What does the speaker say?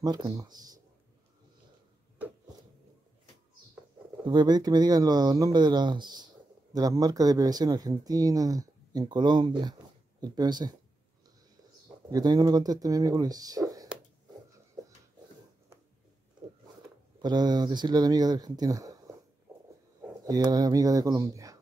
Marcas nomás. Les voy a pedir que me digan los nombres de las marcas de PVC en Argentina, en Colombia, el PVC. Porque también no me contesta mi amigo Luis. Para decirle a la amiga de Argentina y a la amiga de Colombia.